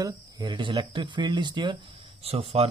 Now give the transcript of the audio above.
Here it is electric field is there. So for